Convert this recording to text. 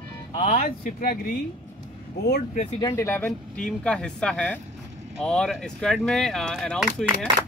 आज Shipra Giri board president 11 team का हिस्सा है और स्क्वाड में अनाउंस हुई है।